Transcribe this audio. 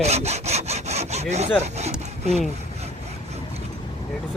Reducer.